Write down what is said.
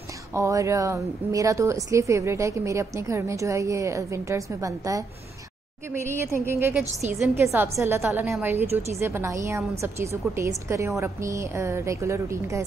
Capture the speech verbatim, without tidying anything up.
और मेरा तो इसलिए फेवरेट है कि मेरे अपने घर में जो है ये विंटर्स में बनता है। कि मेरी ये थिंकिंग है कि सीज़न के हिसाब से अल्लाह ताला ने हमारे लिए जो चीज़ें बनाई हैं, हम उन सब चीज़ों को टेस्ट करें और अपनी रेगुलर रूटीन का।